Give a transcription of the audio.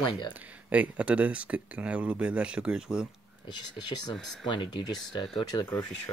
Splenda. Hey, after this, can I have a little bit of that sugar as well? It's just some Splenda, dude. Just go to the grocery store.